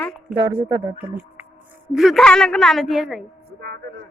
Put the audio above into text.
ধর, জুতা ধর তাহলে। জুতা আনা কোনো আনা দিয়ে যাই।